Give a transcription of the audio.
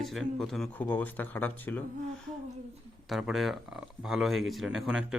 ছিলেন প্রথমে খুব অবস্থা খারাপ ছিল, হ্যাঁ, খুব ভালো ছিল। তারপরে ভালো হয়ে গেছিলেন। এখন একটা।